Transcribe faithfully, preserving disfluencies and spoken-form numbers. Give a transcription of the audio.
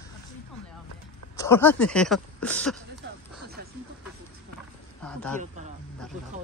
撮らねえよ。あ、だるだる。